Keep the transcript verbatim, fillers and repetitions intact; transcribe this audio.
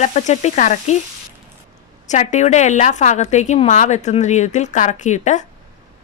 പാലപ്പച്ചട്ടി കറക്കി ചട്ടിയുടെ എല്ലാ ഭാഗത്തേക്കും മാവ് എത്തുന്ന രീതിയിൽ കറക്കിയിട്ട്.